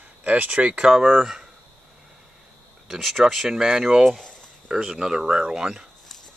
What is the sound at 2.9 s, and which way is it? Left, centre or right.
Speech, centre.